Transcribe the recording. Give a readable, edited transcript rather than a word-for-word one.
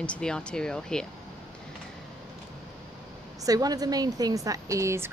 Into the arteriole here. So one of the main things that is